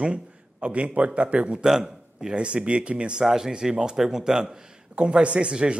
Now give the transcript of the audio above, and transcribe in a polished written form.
Alguém pode estar perguntando, e já recebi aqui mensagens de irmãos perguntando, como vai ser esse jejum?